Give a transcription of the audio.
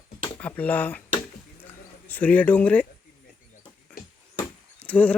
आपला सूर्य डोंगरे. तुझं.